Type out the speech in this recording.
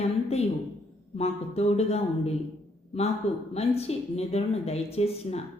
అంతయు మాకు తోడుగా ఉండి మాకు మంచి నిద్రను దయచేసిన.